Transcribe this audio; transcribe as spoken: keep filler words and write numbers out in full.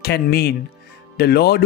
can mean the Lord.